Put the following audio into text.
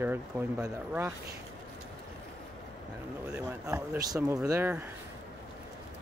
Going by that rock. I don't know where they went. Oh, there's some over there.